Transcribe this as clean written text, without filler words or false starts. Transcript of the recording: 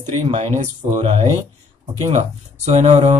3 minus 4i. ஓகேங்களா? So என்ன வரும்?